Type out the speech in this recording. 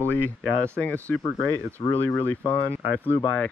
Yeah, this thing is super great. It's really, really fun. I flew by a